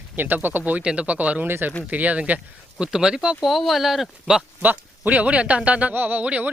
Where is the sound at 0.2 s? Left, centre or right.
Right.